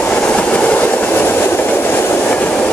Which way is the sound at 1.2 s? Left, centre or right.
Left.